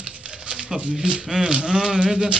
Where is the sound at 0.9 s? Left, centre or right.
Right.